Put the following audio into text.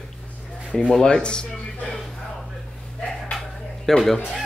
Any more lights? There we go.